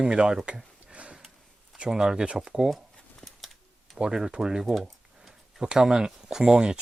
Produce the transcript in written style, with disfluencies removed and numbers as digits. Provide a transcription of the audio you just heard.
입니다. 이렇게 이쪽 날개 접고 머리를 돌리고 이렇게 하면 구멍이 있죠.